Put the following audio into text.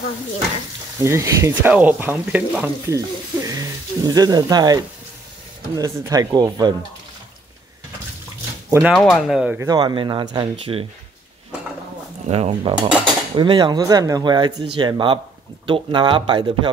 放屁吗？你在我旁边放屁，你真的是太过分。我拿完了，可是我还没拿餐具。然后我把它放。我原本想说，在你们回来之前，把它多拿把它摆的漂。